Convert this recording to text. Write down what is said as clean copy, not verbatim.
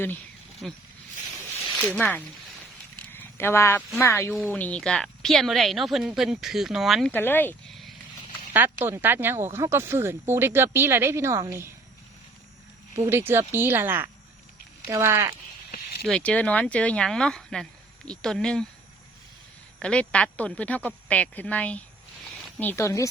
อยู่นี่ ซื้อมานี่ แต่ว่ามาอยู่นี่ก็เพี้ยนบ่ได้เนาะเพิ่นถืกหนอนก็เลย ตัดต้นตัดหยังออกเฮาก็ฝืนปลูกได้เกือบปีแล้วเด้พี่น้องนี่ ปลูกได้เกือบปีและล่ะ แต่ว่า ด้วยเจอหนอนเจอหยังเนาะนั่นอีกต้นหนึง ก็เลยตัดต้นเพิ่นเฮาก็แตกขึ้นใหม่ นี่ต้นที่